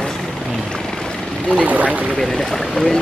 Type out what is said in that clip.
Ini kurang ke beda.